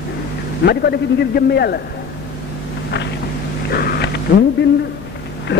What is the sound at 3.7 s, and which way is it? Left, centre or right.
Bee, left.